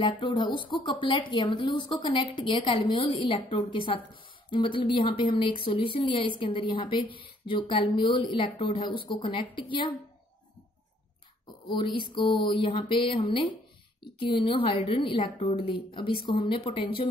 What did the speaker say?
Electrode है उसको couplet किया, मतलब उसको कनेक्ट किया कैलमियोल इलेक्ट्रोड के साथ। मतलब यहाँ पे हमने एक सॉल्यूशन लिया, इसके अंदर यहाँ पे जो कैलमियोल इलेक्ट्रोड है उसको कनेक्ट किया और इसको यहाँ पे हमने क्यूनोहाइड्रिन इलेक्ट्रोड ली। अब इसको हमने पोटेंशियल।